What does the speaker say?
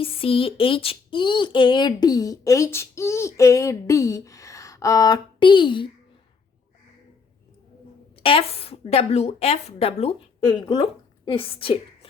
C H E A D H E A D T F W F W এইগুলো এসছে।